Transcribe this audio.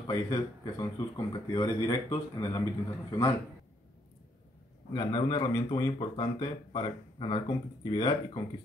Países que son sus competidores directos en el ámbito internacional. Ganar una herramienta muy importante para ganar competitividad y conquistar.